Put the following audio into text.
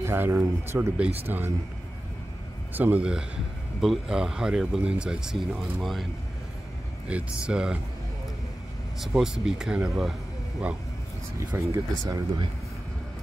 Pattern sort of based on some of the hot air balloons I've seen online. It's supposed to be kind of a, well, let's see if I can get this out of the way.